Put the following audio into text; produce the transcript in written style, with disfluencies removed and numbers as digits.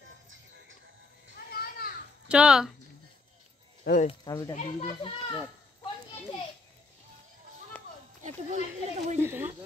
চ। এই চাবিটা দিবি। একটা।